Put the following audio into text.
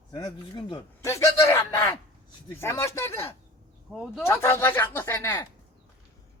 Sana düzgün dur. Düzgün duruyorum ben. Sidik. Semoş nerede? Kovduk. Çatal bacaklı seni.